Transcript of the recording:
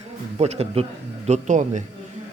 Бочка до тони.